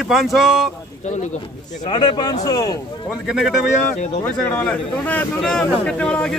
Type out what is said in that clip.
500। चलो लिखो। 550। कौन कितने कटे भैया? कौन से कटवा वाला है? दोनों कट्टे वाला।